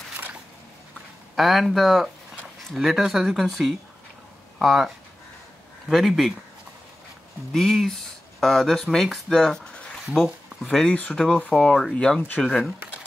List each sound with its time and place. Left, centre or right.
1.3 s speech: centre
7.5 s speech: centre
10.1 s speech: centre
10.7 s speech: centre
11.5 s speech: centre